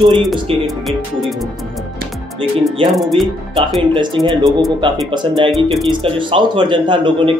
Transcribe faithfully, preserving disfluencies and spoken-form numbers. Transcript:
Story उसके इर्द गिर्द पूरी घूमती है। लेकिन यह मूवी काफ़ी इंटरेस्टिंग है, लोगों को काफ़ी पसंद आएगी क्योंकि इसका जो साउथ वर्जन था लोगों ने।